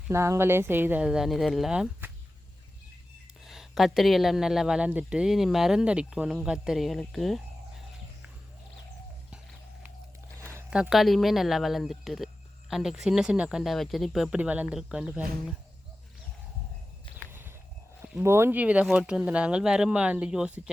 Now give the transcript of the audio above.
நாங்களே செய்தது தான் இதெல்லாம். கத்திரி எல்லாம் நல்லா வளர்ந்துட்டு இனி மருந்தடிக்கணும் கத்திரிகளுக்கு. தக்காளியுமே நல்லா வளர்ந்துட்டுது. அன்றைக்கு சின்ன சின்ன கண்டா வச்சது இப்போ எப்படி வளர்ந்துருக்குன்னு பாருங்க. போஞ்சி விதை போட்டிருந்த நாங்கள் வருமான்னு யோசிச்சேன்.